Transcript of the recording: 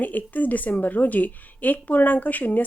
31 डिसेंबर रोजी 1.0.